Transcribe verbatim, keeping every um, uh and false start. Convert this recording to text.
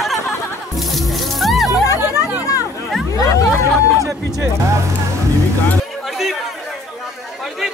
पीछे पीछे।